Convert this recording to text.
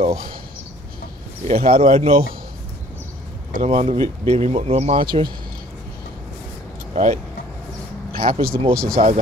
Yeah, how do I know that I'm on the being remote monitored? Right? Happens the most inside the